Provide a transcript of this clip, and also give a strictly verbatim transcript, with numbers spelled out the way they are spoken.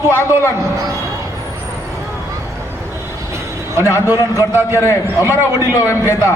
આંદોલન અને આંદોલન કરતા ત્યારે અમારા વડીલો એમ કહેતા.